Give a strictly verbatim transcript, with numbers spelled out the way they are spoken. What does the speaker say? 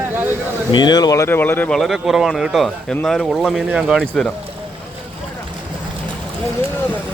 മീനുകൾ വളരെ വളരെ വളരെ കുറവാണ് കേട്ടോ. എന്നാലും ഉള്ള മീൻ ഞാൻ കാണിച്ചു തരാം.